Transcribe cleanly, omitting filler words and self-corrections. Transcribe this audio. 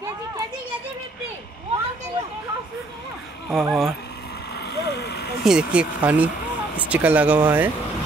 और ये देखिए पानी स्टिकर लगा हुआ है।